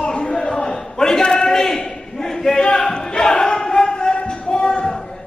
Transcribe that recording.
What do you got underneath?